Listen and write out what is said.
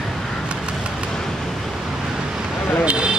అలాగేనా?